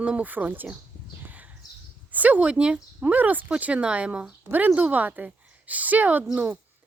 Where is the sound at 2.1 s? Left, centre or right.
Right.